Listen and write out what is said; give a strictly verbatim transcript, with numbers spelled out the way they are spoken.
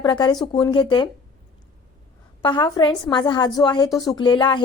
प्रकारे सुकवून घेते. पहा फ्रेंड्स, माझा हात जो आहे तो सुकलेला आहे.